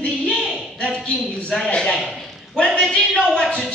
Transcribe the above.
The year that King Uzziah died, when they didn't know what to